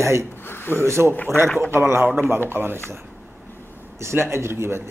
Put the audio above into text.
Yahay wuxuu isagu reerka u qaban lahaa oo dhan baad u qabanaysaa, isna ajrigii baad.